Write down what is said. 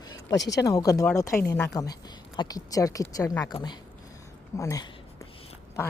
પછી છે ને આવો ગંદવાડો થાય ને એ ના ગમે. આ કિચડ કિચડ ના ગમે મને.